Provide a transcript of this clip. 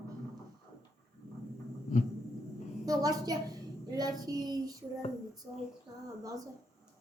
No właśnie leci średnicą na bazę.